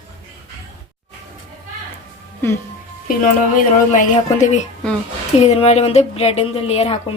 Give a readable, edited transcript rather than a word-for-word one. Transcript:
ಈಗ ನೋಡಿ ಮಮ್ಮಿ, ಇದ್ರೊಳಗೆ ಮ್ಯಾಗಿ ಹಾಕೊಂತೀವಿ. ಈಗ ಇದ್ರ ಮೇಲೆ ಒಂದು ಬ್ರೆಡ್ ಲೇಯರ್ ಹಾಕೊಂಡ್.